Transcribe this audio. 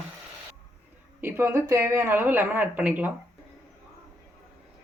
இப்போ வந்து தேவையான அளவு லெமன் ஆட் பண்ணிக்கலாம்.